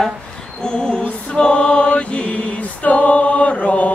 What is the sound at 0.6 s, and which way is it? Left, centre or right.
Female singing, centre.